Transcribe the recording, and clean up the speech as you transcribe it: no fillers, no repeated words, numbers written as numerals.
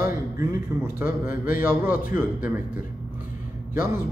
Günlük yumurta ve yavru atıyor demektir. Yalnız